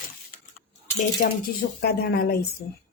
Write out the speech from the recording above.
2 ચમચી સૂકા ધાણા લઈશું.